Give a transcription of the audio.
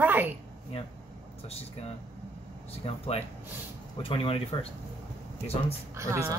Right. Yeah. So she's gonna play. Which one do you want to do first? These ones or these ones?